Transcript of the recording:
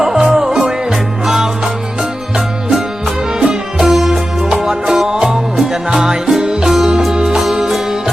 ยคราวนี้ กลัวน้องจะนายนี้